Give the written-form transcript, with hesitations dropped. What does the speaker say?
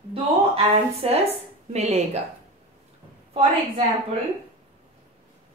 दो आंसर्स मिलेगा। For example,